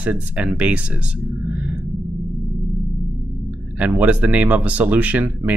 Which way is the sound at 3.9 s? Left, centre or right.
Centre.